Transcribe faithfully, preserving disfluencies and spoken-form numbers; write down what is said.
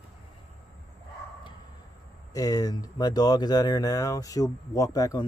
And my dog is out here now. She'll walk back on.